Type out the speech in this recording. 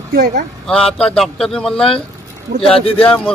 मृत्यू आहे का? हा, आता डॉक्टरने म्हणलंय यादी द्या.